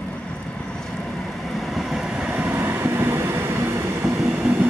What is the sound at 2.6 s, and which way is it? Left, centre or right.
Train, right.